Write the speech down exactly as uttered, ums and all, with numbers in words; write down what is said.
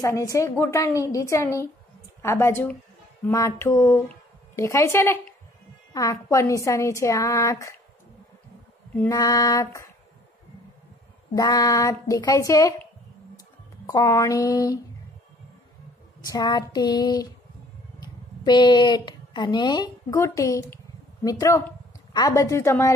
નિશાની છે ઘૂંટણની, ઢીચણની. આ બાજુ માથું દેખાય છે ને? આંખ પર નિશાની છે, આંખ, નાક, દાંત દેખાય છે, કોણી, છાતી, પેટ અને ઘૂંટી. મિત્રો, આ બધું તમારે.